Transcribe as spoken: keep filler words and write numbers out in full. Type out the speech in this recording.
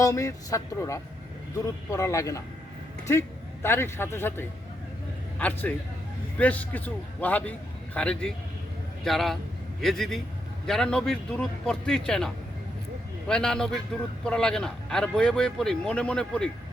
কওমির ছাত্ররা দুরুদ পড়া লাগে না। ঠিক তারই সাথে সাথে আসছে বেশ কিছু ওয়াহাবি, খারেজি, যারা এজিদি, যারা নবীর দুরুদ পড়তেই চায় না, কয় না নবীর দুরুদ পড়া লাগে না, আর বইয়ে বইয়ে পড়ি, মনে মনে পড়ি।